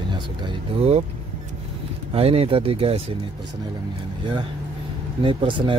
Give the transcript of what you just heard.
Sudah hidup. Nah, ini tadi guys, ini persnelingnya ini ya. Ini persnelingnya.